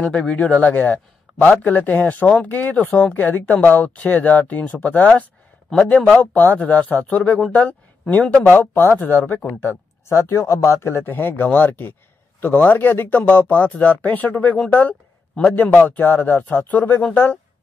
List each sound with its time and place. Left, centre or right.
0.1 s a man's voice: centre